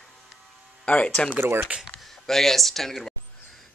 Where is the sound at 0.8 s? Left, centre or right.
Left.